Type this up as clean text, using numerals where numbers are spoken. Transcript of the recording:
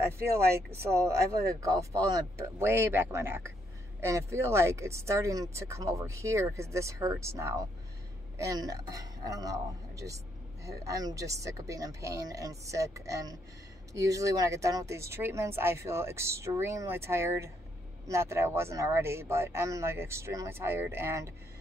I feel like, so I have like a golf ball in the way back of my neck, and I feel like it's starting to come over here because this hurts now. And I don't know, I'm just sick of being in pain and sick. And usually when I get done with these treatments, I feel extremely tired. Not that I wasn't already, but I'm like extremely tired, and